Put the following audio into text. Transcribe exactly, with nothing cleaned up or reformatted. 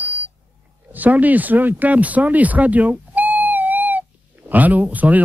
Senlis, je réclame Senlis Radio. Allô, Senlis.